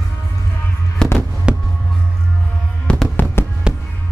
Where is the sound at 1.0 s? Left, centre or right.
Centre.